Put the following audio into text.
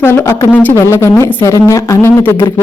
వాళ్ళు అక్కడి నుంచి వెళ్ళగానే శరణ్య అనన్య దగ్గరికి.